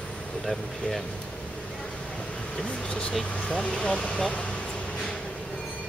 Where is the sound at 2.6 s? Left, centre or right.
Left.